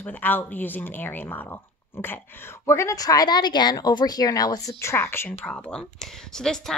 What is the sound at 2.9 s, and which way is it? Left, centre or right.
Speech, left.